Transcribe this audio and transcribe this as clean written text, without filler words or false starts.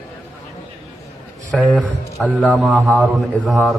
Sheikh Allama Harun Izhar.